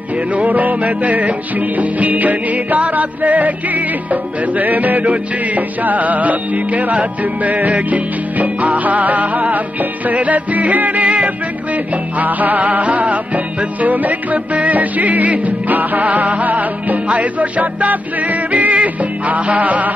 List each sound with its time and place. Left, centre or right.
0.3 s music: right